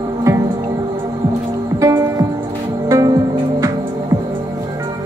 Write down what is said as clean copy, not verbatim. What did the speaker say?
(no speech)